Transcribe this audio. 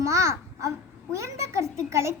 உயர்ந்த கருத்துக்களை.